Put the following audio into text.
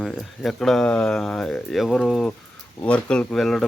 ఎక్కడ ఎవరు వర్కులకు వెళ్ళడం.